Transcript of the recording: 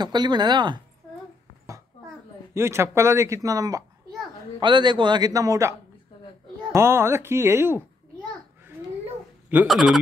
छपकली बना था। ये छपकला देख कितना लंबा, अरे देखो ना कितना मोटा। हाँ अरे की है यू.